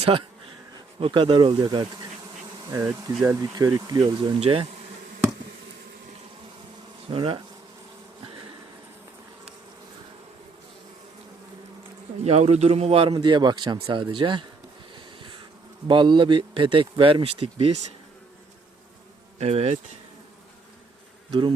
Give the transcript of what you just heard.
O kadar olacak artık. Evet, güzel bir körüklüyoruz önce. Sonra yavru durumu var mı diye bakacağım sadece. Ballı bir petek vermiştik biz. Evet. Durum.